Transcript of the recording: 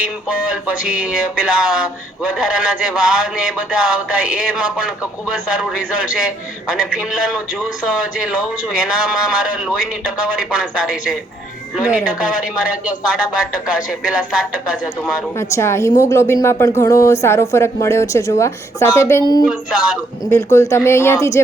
Pimple, પછી પેલા વધારાના જે વાળ ને એ બધા આવતા, એમાં પણ ખૂબ જ સારું રિઝલ્ટ છે. અને ફિનલાનું જ્યુસ જે લઉં છું એનામાં મારા લોહીની ટકાવારી પણ સારી છે. લોહીની ટકાવારી મારે અત્યારે 12.5% છે, પેલા 7% જ હતું મારું. અચ્છા, હિમોગ્લોબિનમાં પણ ઘણો સારો ફરક મળ્યો છે જોવા સાથે બેન. ખૂબ જ સારું. બિલકુલ, તમે અહીંયાથી જે